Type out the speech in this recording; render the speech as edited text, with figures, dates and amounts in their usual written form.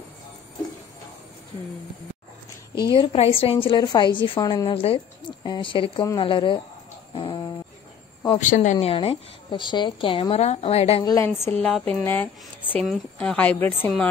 ഈ ഒരു price റേഞ്ചിലൊരു 5G phone എന്നത് ശരിക്കും നല്ലൊരു ഓപ്ഷൻ തന്നെയാണ്. പക്ഷേ camera wide angle lens ഇല്ല, പിന്നെ SIM hybrid SIM.